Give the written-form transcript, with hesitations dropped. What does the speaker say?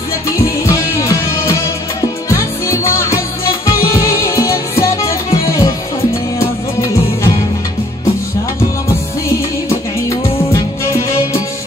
عزتني، ناسي ما عزتني، انساك كيف أنا يا ظبي. ان شاء الله مصيبك عيون.